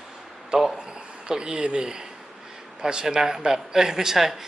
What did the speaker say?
โต๊ะเก้าอี้นี่ ภาชนะแบบ เอ้ย ไม่ใช่